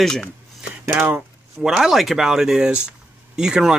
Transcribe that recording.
Now, what I like about it is you can run